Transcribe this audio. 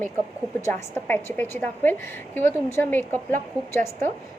Makeup खूप जास्त पॅची पॅची दाखवेल किंवा तुमच्या मेकअपला खूप जास्त.